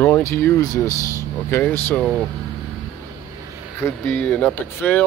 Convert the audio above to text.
Going to use this, okay, so could be an epic fail.